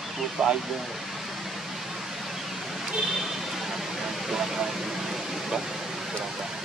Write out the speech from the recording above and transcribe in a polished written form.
Lupa aja.